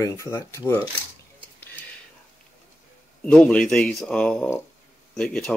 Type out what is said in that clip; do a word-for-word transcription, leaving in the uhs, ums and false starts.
Room for that to work. Normally these are that you're told.